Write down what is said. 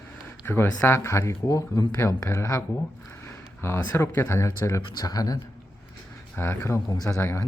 그걸 싹 가리고 은폐를 하고 새롭게 단열재를 부착하는 그런 공사장이.